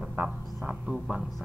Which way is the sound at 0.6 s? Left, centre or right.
Centre.